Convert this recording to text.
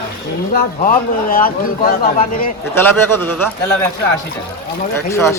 এই তেলাপিয়া কত দাদা? তেলাপিয়া 180 টাকা। 180।